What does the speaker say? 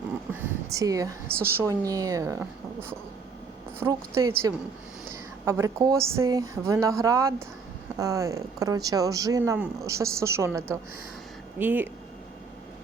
Ці сушені фрукти, ці абрикоси, виноград, коротше, ожина, щось сушене то. І